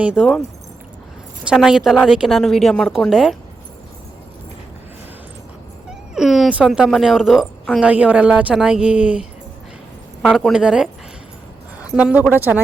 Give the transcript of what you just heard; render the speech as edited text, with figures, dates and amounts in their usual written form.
ಇದು ಚೆನ್ನಾಗಿತ್ತಲ್ಲ, ಅದಕ್ಕೆ ನಾನು ವೀಡಿಯೋ ಮಾಡಿಕೊಂಡೆ. ಸ್ವಂತ ಮನೆಯವ್ರದ್ದು, ಹಂಗಾಗಿ ಅವರೆಲ್ಲ ಚೆನ್ನಾಗಿ ಮಾಡ್ಕೊಂಡಿದ್ದಾರೆ. ನಮ್ಮದು ಕೂಡ ಚೆನ್ನಾಗಿ.